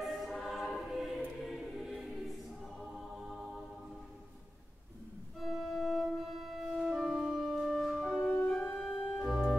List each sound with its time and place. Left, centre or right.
0.0 s choir: centre
5.4 s organ: centre
8.2 s music: centre
8.8 s organ: centre